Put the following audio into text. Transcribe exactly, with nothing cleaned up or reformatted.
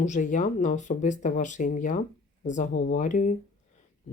Вже я на особисте ваше ім'я заговарюю.